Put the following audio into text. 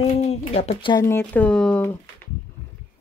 Nggak pecah nih tuh.